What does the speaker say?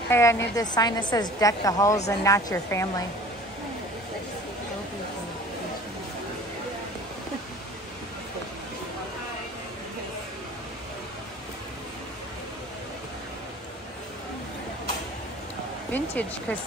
Hey, I need this sign that says deck the halls and not your family. Vintage Christmas.